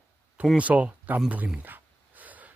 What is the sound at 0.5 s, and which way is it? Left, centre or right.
Speech, centre.